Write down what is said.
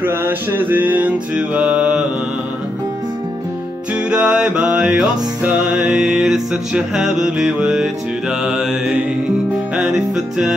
Crashes into us. To die by your side is such a heavenly way to die. And if I